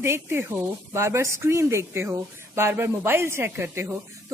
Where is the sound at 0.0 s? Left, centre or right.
Right.